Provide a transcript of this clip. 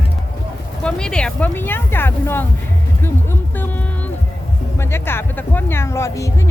บ่มีแดดบ่มีหยังจ้าพี่น้องครึมอึมตึม บรรยากาศเป็นตะคนยางรอดีขึ้น